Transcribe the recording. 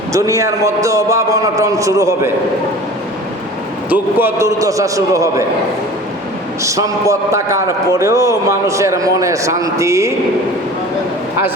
দুনিয়ার মধ্যে অভাব অনটন শুরু হবে, দুঃখ দুর্দশা শুরু হবে। সম্পদ থাকার পরেও মানুষের মনে শান্তি।